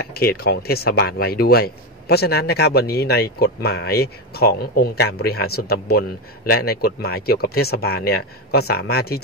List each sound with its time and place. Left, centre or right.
0.2 s speech: left